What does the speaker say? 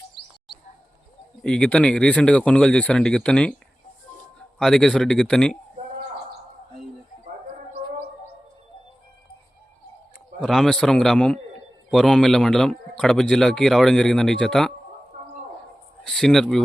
ఈ గిత్తని రీసెంట్గా కొనుగోలు చేశారండి. గిత్తని ఆదికేశవరెడ్డి గిత్తని రామేశ్వరం గ్రామం, పోరుమామిళ్ల మండలం, కడప జిల్లాకి రావడం జరిగిందండి. ఈ జత సీనియర్.